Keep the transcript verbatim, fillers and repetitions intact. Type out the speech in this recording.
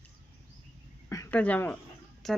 त्याच्यामुळं.